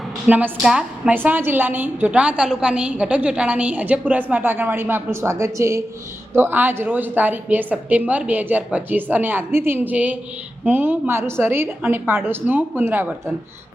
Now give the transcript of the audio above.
નમસ્કાર. મહેસાણા જિલ્લાની જોટાણા તાલુકાની ઘટક જોટાણાની અજબપુરા સ્માર્ટ આંગણવાડીમાં આપનું સ્વાગત છે. તો આજ રોજ તારીખ 2 સપ્ટેમ્બર 2025 અને આજની થીમ છે હું, મારું શરીર અને પાડોશનું પુનરાવર્તન.